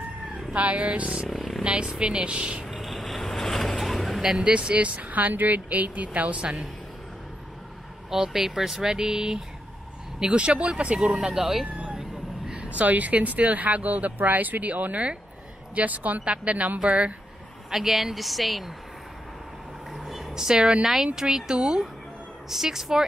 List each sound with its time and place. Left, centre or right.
0.5 s speech: right
1.3 s a sound: centre
1.6 s a woman's voice: right
2.7 s vehicle: centre
4.4 s speech: right
8.1 s speech: centre
10.2 s speech: right; by 11.6 s centre
11.9 s a sound: centre
12.5 s speech: right
16.2 s speech: right
17.6 s a woman's voice: centre
19.9 s a sound: centre
20.8 s speech: centre